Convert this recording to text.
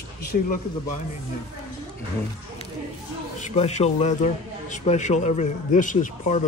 You see, look at the binding here. Special leather, special everything. This is part of